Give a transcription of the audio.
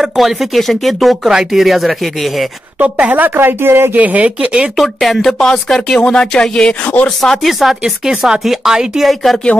Qualification के दो criterias रखे गए हैं। तो पहला क्राइटेरिया ये है कि एक तो 10th पास करके होना चाहिए और साथ ही साथ इसके साथ ही आईटीआई करके।